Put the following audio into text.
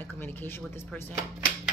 Communication with this person.